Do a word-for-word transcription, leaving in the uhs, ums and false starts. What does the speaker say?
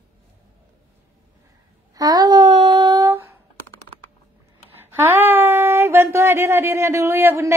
Halo. Hai, bantu hadir-hadirnya dulu ya Bunda.